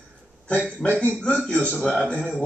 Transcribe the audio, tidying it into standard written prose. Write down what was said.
Making good use of it. I mean,